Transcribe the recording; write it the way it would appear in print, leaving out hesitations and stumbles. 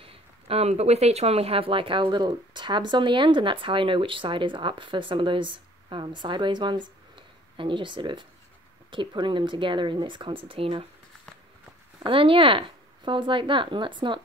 But with each one we have like our little tabs on the end, and that's how I know which side is up for some of those sideways ones. And you just sort of keep putting them together in this concertina. And then yeah, folds like that, and let's not